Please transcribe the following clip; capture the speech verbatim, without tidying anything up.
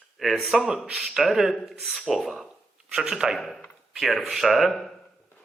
Są cztery słowa. Przeczytajmy. Pierwsze.